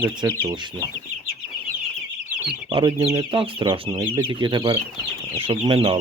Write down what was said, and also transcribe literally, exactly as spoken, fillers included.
Це точно. Пару днів не так страшно, якби тільки тепер, щоб минало.